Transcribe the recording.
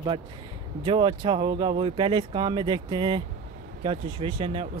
But जो अच्छा होगा वो पहले इस काम में देखते हैं क्या सिचुएशन है।